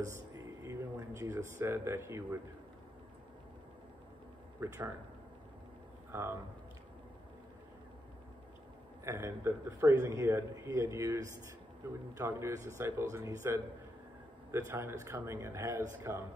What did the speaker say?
Even when Jesus said that he would return, and the phrasing he had used when talking to his disciples, and he said, "The time is coming and has come."